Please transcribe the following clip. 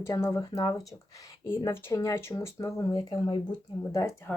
Нових навичок і навчання чомусь новому, яке в майбутньому дасть.